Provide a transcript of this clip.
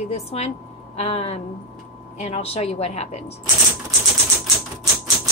This one, and I'll show you what happened.